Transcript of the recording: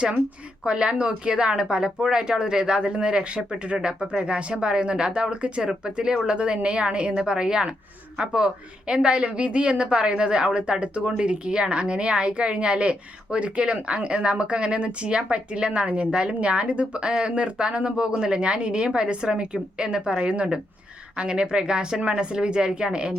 കൊല്ലാൻ നോക്കിയതാണ്, പലപ്പോഴായിട്ട് അവൾ അതിൽ നിന്ന് രക്ഷപ്പെട്ടിട്ടുണ്ട്. അപ്പോൾ പ്രകാശൻ പറയുന്നുണ്ട് അത് അവൾക്ക് ചെറുപ്പത്തിലേ ഉള്ളത് തന്നെയാണ് എന്ന് പറയുകയാണ്. അപ്പോൾ എന്തായാലും വിധി എന്ന് പറയുന്നത് അവൾ തടുത്തുകൊണ്ടിരിക്കുകയാണ്. അങ്ങനെ ആയിക്കഴിഞ്ഞാൽ ഒരിക്കലും നമുക്കങ്ങനെയൊന്നും ചെയ്യാൻ പറ്റില്ലെന്നാണ്. എന്തായാലും ഞാനിത് നിർത്താനൊന്നും പോകുന്നില്ല, ഞാൻ ഇനിയും പരിശ്രമിക്കും എന്ന് പറയുന്നുണ്ട്. അങ്ങനെ പ്രകാശൻ മനസ്സിൽ വിചാരിക്കുകയാണ്,